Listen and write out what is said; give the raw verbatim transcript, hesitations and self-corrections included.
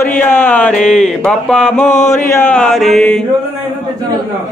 Morya रे Bappa Morya रे.